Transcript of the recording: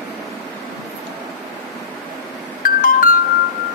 (no speech)